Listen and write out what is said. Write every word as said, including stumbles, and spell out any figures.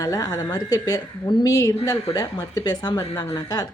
அதை மறுத்து பே உண்மையே இருந்தால் கூட மறுத்து பேசாமல் இருந்தாங்கனாக்கா அது.